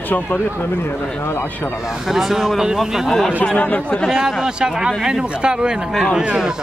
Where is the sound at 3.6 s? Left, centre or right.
Left.